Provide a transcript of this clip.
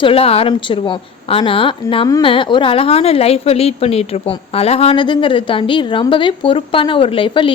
சொல்ல ஆரம்பிச்சிருவோம். ஆனால் நம்ம ஒரு அழகான லைஃப்பை லீட் பண்ணிகிட்ருப்போம். அழகானதுங்கிறத தாண்டி ரொம்பவே பொறுப்பான ஒரு லைஃப்பை.